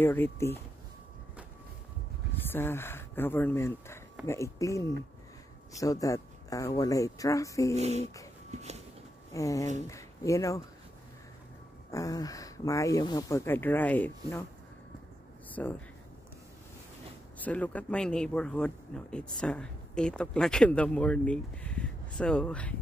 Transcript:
Priority sa government nga i-clean so that walay traffic and maayo nga pagka-drive, no? So look at my neighborhood, no? It's 8 o'clock in the morning. So.